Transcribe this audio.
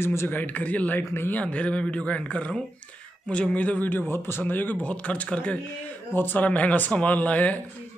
मुझे गाइड करिए, लाइट नहीं है, अंधेरे में वीडियो का एंड कर रहा हूँ। मुझे उम्मीद है वीडियो बहुत पसंद आई होगी। बहुत खर्च करके बहुत सारा महंगा सामान लाए हैं।